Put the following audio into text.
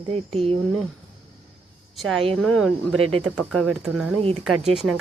అయితే టీను చాయ్ను బ్రెడ్ అయితే పక్క పెడుతున్నాను. ఇది కట్ చేసినాక.